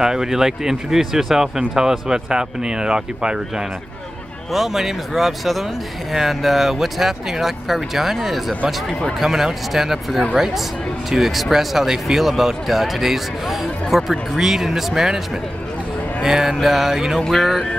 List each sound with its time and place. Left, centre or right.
0.0 s speech: centre
4.5 s speech: centre